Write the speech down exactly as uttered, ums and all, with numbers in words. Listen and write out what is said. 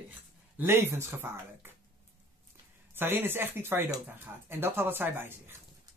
Levensgevaarlijk. Sarin is echt iets waar je dood aan gaat. En dat hadden zij bij zich.